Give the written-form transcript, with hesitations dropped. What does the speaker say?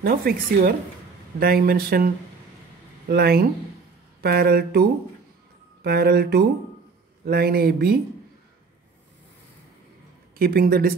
Now fix your dimension line parallel to line AB, keeping the